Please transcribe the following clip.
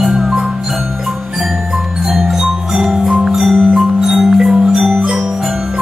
(no speech)